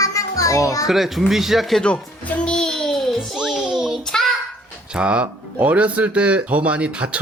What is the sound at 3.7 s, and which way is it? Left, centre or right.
Child singing, centre.